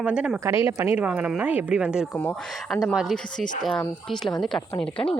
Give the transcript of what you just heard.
வந்து நம்ம கடையில் பன்னீர் வாங்கினோம்னா எப்படி வந்து இருக்குமோ அந்த மாதிரி பீஸில் வந்து கட் பண்ணியிருக்கேன். நீங்கள்.